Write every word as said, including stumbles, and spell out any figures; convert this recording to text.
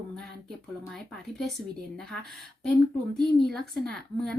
ลุ่มงานเก็บผลไม้ป่าที่ประเทศสวีเดนนะคะ เป็นกลุ่มที่มีลักษณะเหมือน